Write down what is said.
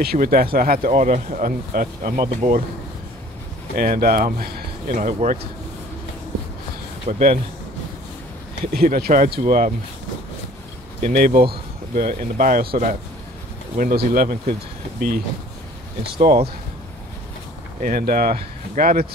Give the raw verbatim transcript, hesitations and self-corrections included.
Issue with that, so I had to order a, a, a motherboard, and um, you know, it worked. But then, you know, tried to um, enable the in the BIOS so that Windows eleven could be installed, and uh, got it.